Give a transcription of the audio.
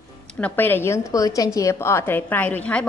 នៅពេលដែលយើងធ្វើចេញជាផ្អកត្រីប្រៃរួចហើយ។